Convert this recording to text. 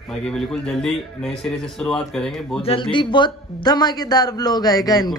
बाकी बिल्कुल जल्दी नए सिरे से शुरुआत करेंगे, बहुत जल्दी, बहुत धमाकेदार व्लॉग आएगा इनका।